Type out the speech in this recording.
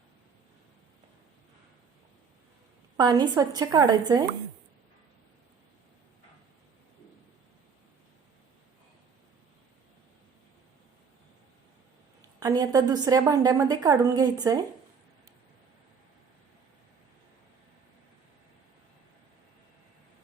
पाणी स्वच्छ काढायचं आहे. आणि आता दुसऱ्या भांड्यामध्ये काढून घ्यायचं आहे.